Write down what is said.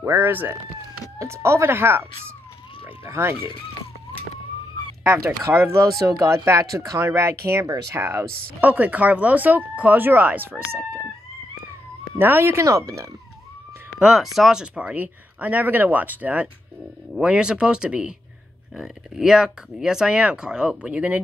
Where is it? It's over the house. Right behind you. After Carloso got back to Conrad Camber's house. Okay, Carloso, close your eyes for a second. Now you can open them. Ah, sausage party. I'm never gonna watch that. When you're supposed to be. Yeah, yes I am, Carlo. What are you gonna